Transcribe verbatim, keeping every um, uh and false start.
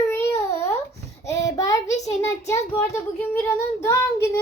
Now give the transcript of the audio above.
Real e, Barbie şeyini açacağız. Bu arada bugün Mira'nın doğum günü.